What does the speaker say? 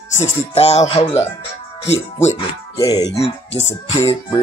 60,000, hold up. Get with me. Yeah, you disappeared.